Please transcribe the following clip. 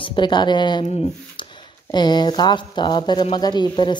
Sprecare carta per magari per.